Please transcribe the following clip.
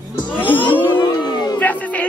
Wer ist